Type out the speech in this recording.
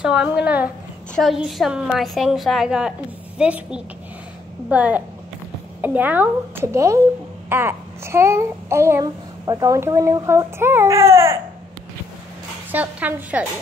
So I'm gonna show you some of my things that I got this week. But now, today at 10 a.m., we're going to a new hotel. So, time to show you.